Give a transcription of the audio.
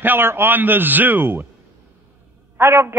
Peller on the zoo. I don't get.